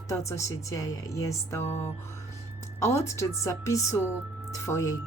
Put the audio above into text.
To, co się dzieje. Jest to odczyt zapisu Twojej